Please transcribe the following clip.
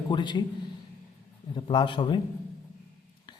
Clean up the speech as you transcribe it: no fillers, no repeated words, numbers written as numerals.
করেছি, এটা প্লাস হবে।